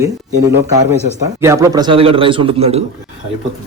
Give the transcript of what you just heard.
నేను ఈలో కారం వేసేస్తా. గ్యాప్ లో ప్రసాద్ గారు రైస్ వండుతున్నాడు. అయిపోతుంది.